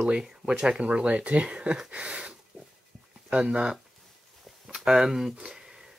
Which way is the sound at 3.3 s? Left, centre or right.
Right.